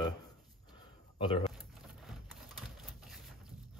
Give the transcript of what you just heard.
Other.